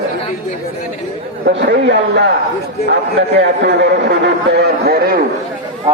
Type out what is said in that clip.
তো সেই আল্লাহ আপনাকে এত বড় সুযোগ দেওয়ার পরেও।